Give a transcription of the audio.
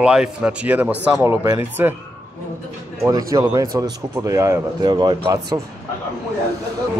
Life, znači jedemo samo lubenice. Ovde je kila lubenica, ovde je skupo do jaja, brate, evo ga ovaj pacov.